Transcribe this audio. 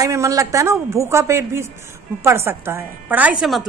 में मन लगता है ना, वो भूखा पेट भी पढ़ सकता है, पढ़ाई से मतलब।